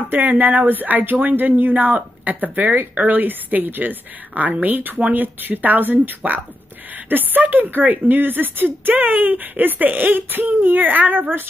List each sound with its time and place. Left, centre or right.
0.1 s speech: right